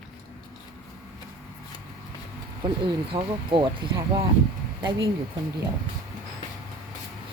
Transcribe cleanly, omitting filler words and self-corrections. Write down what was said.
คนอื่นเขาก็โกรธสิคะว่าได้วิ่งอยู่คนเดียว